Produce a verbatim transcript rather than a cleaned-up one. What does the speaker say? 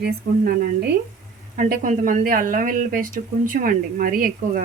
చేసుకుంటున్నానండి. అంటే కొంతమంది అల్లం వెల్లుల్లి పేస్ట్ కొంచెం అండి, మరీ ఎక్కువగా.